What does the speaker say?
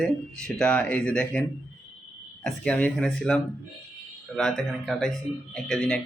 সেটা এই যে দেখেন, আজকে আমি এখানে ছিলাম, রাত এখানে কাটাইছি একটা দিন।